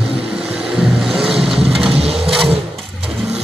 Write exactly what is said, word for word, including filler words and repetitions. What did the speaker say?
(no speech)